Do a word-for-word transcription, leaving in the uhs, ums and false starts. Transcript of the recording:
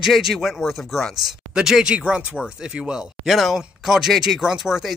J G Wentworth of grunts. The J G Gruntsworth, if you will. You know, call J G Gruntsworth eight.